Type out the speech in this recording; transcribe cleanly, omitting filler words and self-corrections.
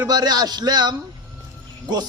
বারে আসলাম।